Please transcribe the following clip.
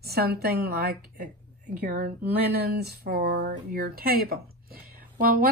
Something like your linens for your table. Well, what